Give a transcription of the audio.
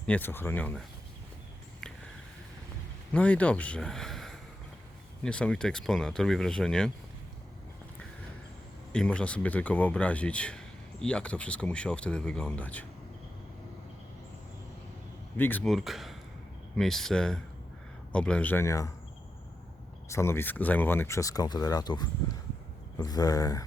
Nieco chronione. No i dobrze. Niesamowity eksponat, robi wrażenie. I można sobie tylko wyobrazić, jak to wszystko musiało wtedy wyglądać. Vicksburg, miejsce oblężenia stanowisk zajmowanych przez konfederatów w